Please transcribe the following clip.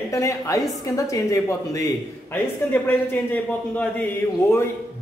వెంటనే ఐస్ కింద చేంజ్ అయిపోతుంది. ఐస్ కింద ఎప్పుడైతే చేంజ్ అయిపోతుందో అది ఓ.